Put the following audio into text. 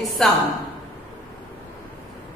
Sound.